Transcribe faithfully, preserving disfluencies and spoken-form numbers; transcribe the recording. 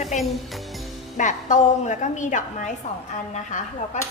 จะเป็น แบบตรงแล้วก็มีดอกไม้สองอันนะคะ เราก็